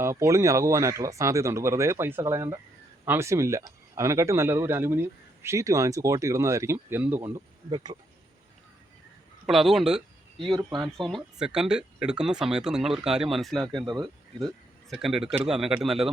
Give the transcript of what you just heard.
പൊളിഞ്ഞിളകുവാനായിട്ടുള്ള സാധ്യതയുണ്ട്. വെറുതെ പൈസ കളയേണ്ട ആവശ്യമില്ല. അതിനെക്കാട്ടി നല്ലത് ഒരു അലുമിനിയം ഷീറ്റ് വാങ്ങിച്ച് കോട്ടി ഇടുന്നതായിരിക്കും എന്തുകൊണ്ടും ബെറ്റർ. അപ്പോൾ അതുകൊണ്ട് ഈ ഒരു പ്ലാറ്റ്ഫോം സെക്കൻഡ് എടുക്കുന്ന സമയത്ത് നിങ്ങളൊരു കാര്യം മനസ്സിലാക്കേണ്ടത്, ഇത് സെക്കൻഡ് എടുക്കരുത്. അതിനെക്കാട്ടി നല്ലത്.